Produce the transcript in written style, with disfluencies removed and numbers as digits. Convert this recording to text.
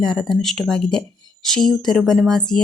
ನಷ್ಟವಾಗಿದೆ. ಶ್ರೀಯುತರು ಬನವಾಸಿಯ.